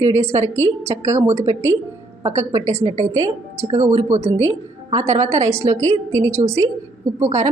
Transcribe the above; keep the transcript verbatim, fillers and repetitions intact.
Three days వరకు చక్కగా మూత పెట్టి పక్కకు పెట్టేసినట్టయితే చక్కగా ఊరిపోతుంది. ఆ తర్వాత రైస్లోకి తిని చూసి ఉప్పు కారం.